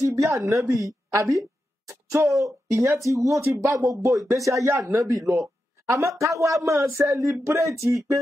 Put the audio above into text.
Ti bí ànábì, àbí? So ìyẹn ti ó ti bá gbogbo ìgbésí ayé ànábì lọ. Àmọ́ ká wá máa celebrate pé.